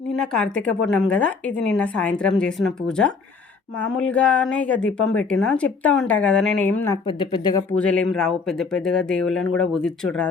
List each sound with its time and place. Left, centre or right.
0.2 s a woman's voice: centre
7.8 s a woman's voice: centre